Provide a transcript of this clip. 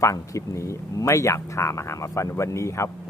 ฟังคลิปนี้ไม่อยากพามาหาหมอฟันวันนี้ครับ